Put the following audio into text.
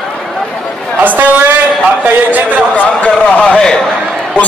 हंसते हुए आपका ये चित्र काम कर रहा है।